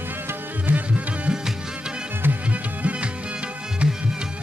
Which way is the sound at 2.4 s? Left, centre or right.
Right.